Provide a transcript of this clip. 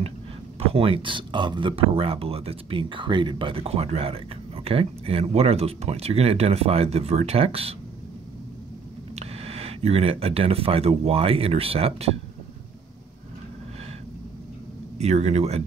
Points of the parabola that's being created by the quadratic, okay? And what are those points? You're going to identify the vertex. You're going to identify the y-intercept. You're going to